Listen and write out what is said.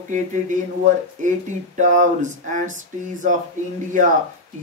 Located in over 80 towns and cities of India.